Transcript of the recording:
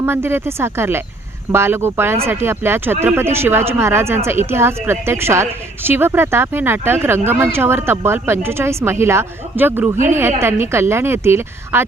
मंदिर येथे साकारलंय. बालगोपाळांसाठी आपल्या छत्रपती शिवाजी महाराज यांचा इतिहास प्रत्यक्षात शिवप्रताप हे नाटक रंगमंचावर तब्बल 45 महिला ज्या गृहिणी आहेत त्यांनी कल्याण येथील.